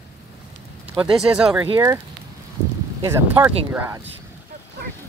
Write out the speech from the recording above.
What this is over here is a parking garage.